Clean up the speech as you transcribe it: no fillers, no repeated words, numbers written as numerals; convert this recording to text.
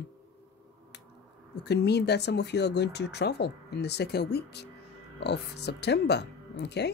It could mean that some of you are going to travel in the second week of September, okay?